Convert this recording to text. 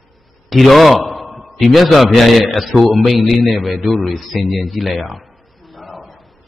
ဒီတော့ဒီမြတ်စွာဘုရားရဲ့အဆိုအမိန့်လေးနဲ့ပဲတို့တွေဆင်ခြင်ကြည့်လိုက်အောင်။